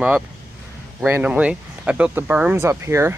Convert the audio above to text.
Up randomly. I built the berms up here.